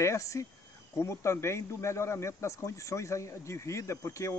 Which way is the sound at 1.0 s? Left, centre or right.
Left.